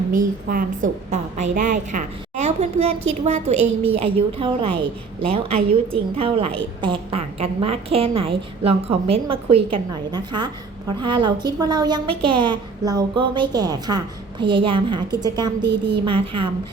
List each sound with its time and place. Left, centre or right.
0.1 s a woman's voice: right; by 15.5 s centre
15.6 s a woman's voice: right